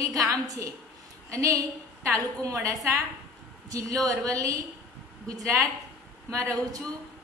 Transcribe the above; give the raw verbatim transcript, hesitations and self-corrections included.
ગામ છે અને તાલુકો મોડાસા, જિલ્લો અરવલ્લી, ગુજરાતમાં રહું છું.